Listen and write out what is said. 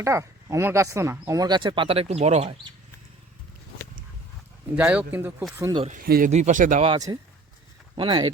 এটা অমর গাছ তো না, অমর গাছের পাতাটা একটু বড় হয়। যাই হোক, কিন্তু খুব সুন্দর। এই যে দুই পাশে দেওয়া আছে, মানে।